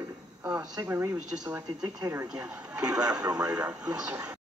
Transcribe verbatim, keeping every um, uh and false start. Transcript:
Oh, Sigmund Reed was just elected dictator again. Keep after him, Radar. Yes, sir.